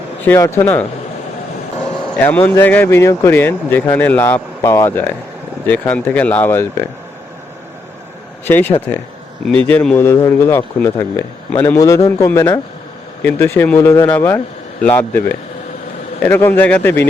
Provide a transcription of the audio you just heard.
সেই অর্থ না এমন জায়গায় বিনিয়োগ করিয়েন যেখানে লাভ পাওয়া যায়, যেখান থেকে লাভ আসবে, সেই সাথে নিজের মূলধনগুলো অক্ষুণ্ণ থাকবে, মানে মূলধন কমবে না, কিন্তু সেই মূলধন আবার লাভ দেবে, এরকম জায়গাতে।